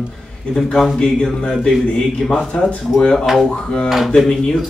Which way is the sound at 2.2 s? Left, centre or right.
Centre.